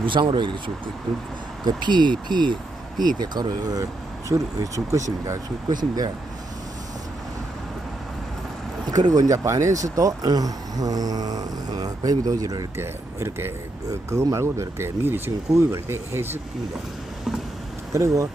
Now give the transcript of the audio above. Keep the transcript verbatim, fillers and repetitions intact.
무상으로 이렇게 줄, 그, 그 피, 피, 피 대가로 어, 줄, 줄 것입니다. 줄 것인데, 그리고 이제 바이낸스도 어, 어, 베이비 도지를 이렇게 이렇게 그, 그거 말고도 이렇게 미리 지금 구입을 했습니다. 그리고.